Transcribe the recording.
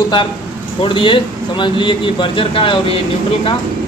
तार छोड़ दिए, समझ लिए कि बर्जर का है और ये न्यूट्रल का।